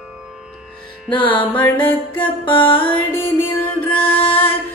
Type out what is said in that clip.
நாமணக்க பாடி நின்றார்.